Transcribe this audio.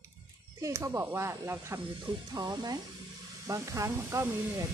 ที่เขาบอกว่าเราทำ YouTube ท้อไหม บางครั้งมันก็มีเหนื่อย